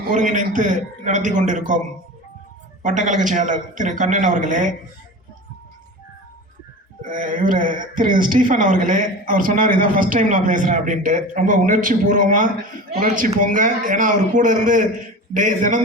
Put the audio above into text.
ஒருங்கிணைத்து நடத்தி கொண்டிருக்கும் வட்டக்கழக செயலாளர் திரு கண்ணன் அவர்களே, இவர் திரு ஸ்டீஃபன் அவர்களே, அவர் சொன்னார் இதான் ஃபஸ்ட் டைம் நான் பேசுகிறேன் அப்படின்ட்டு. ரொம்ப உணர்ச்சி பூர்வமாக உணர்ச்சி பொங்க, ஏன்னா அவர் கூட இருந்து தினம்.